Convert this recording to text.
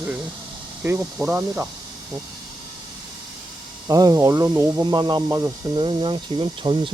그리고 보람이라. 어? 아유, 언론 5분만 안 맞았으면 그냥 지금 전.